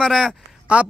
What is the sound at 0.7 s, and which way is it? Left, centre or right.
Speech, right.